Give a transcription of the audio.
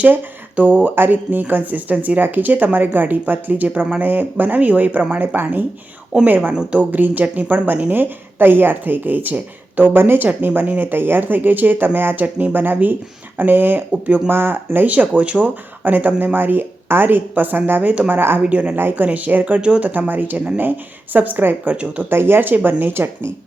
છે. તો આ રીતની કન્સિસ્ટન્સી રાખી છે. તમારે ગાઢી પતલી જે પ્રમાણે બનાવવી હોય એ પ્રમાણે પાણી ઉમેરવાનું. તો ગ્રીન ચટણી પણ બનીને તૈયાર થઈ ગઈ છે. તો બંને ચટણી બનીને તૈયાર થઈ ગઈ છે. તમે આ ચટણી બનાવી અને ઉપયોગમાં લઈ શકો છો. અને તમને મારી આ રીત પસંદ આવે તો મારા આ વિડીયોને લાઇક અને શેર કરજો તથા મારી ચેનલને સબસ્ક્રાઈબ કરજો. તો તૈયાર છે બંને ચટણી.